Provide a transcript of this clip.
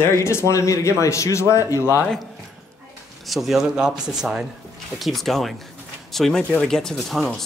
There, you just wanted me to get my shoes wet? You lie? So the opposite side, it keeps going. So we might be able to get to the tunnels.